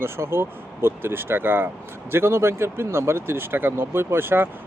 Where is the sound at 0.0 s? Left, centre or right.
Right.